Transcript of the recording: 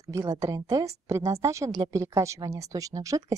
Villa Drain TS предназначен для перекачивания сточных жидкостей.